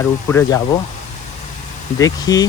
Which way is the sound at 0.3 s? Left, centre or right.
Centre.